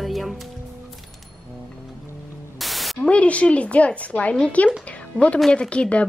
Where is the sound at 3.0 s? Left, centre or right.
Left.